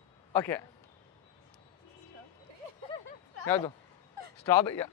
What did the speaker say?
Okay, ಯಾವುದು? Strawberry.